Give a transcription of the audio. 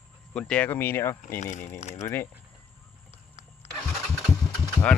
กุญแจก็มีเนี่ยเอานี่นี่นี่นี่ดูนี่